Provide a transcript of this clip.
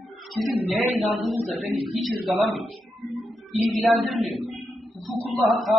Sizin neye inandığınız da beni hiç ırgalamıyor, ilgilendirmiyor. Hukukullah'a.